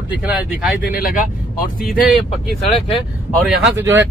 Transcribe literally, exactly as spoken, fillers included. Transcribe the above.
दिखना दिखाई देने लगा और सीधे ये पक्की सड़क है और यहाँ से जो है।